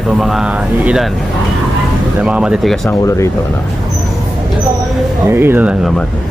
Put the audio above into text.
Ito mga iilan na mga matitigas ang ulo rito, no? Yung ilan lang naman.